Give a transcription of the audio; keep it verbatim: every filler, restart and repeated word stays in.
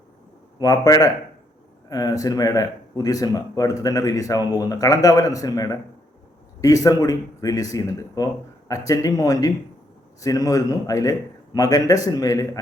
വാപ്പയുടെ ആ, സിനിമയുടെ പുതിയ സിനിമ ഇപ്പോൾ അടുത്ത് തന്നെ റിലീസാവാൻ പോകുന്ന കളങ്കാവൽ എന്ന സിനിമയുടെ ടീസറും കൂടി റിലീസ് ചെയ്യുന്നുണ്ട്. അപ്പോൾ അച്ഛന്റെയും മോന്റെയും സിനിമ വരുന്നു. അതിൽ മകന്റെ സിനിമയിൽ.